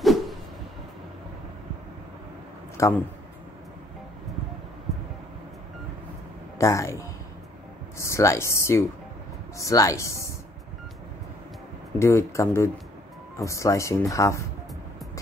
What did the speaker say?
Come. Die. Slice you. Slice. Dude, come dude. I'll slice you in half.